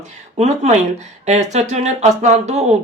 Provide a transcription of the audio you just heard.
Unutmayın, Satürn'ün Aslan'da olduğu